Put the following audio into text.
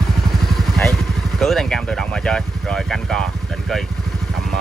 Đấy, cứ tay cam tự động mà chơi, rồi canh cò định kỳ tầm.